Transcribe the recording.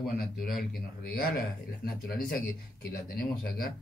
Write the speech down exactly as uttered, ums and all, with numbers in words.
Agua natural que nos regala la naturaleza que, que la tenemos acá.